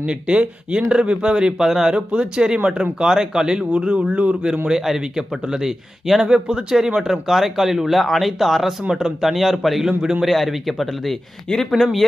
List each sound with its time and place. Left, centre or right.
0.0 s speech: right
1.6 s speech: centre
2.0 s speech: centre
4.6 s speech: centre
6.2 s speech: centre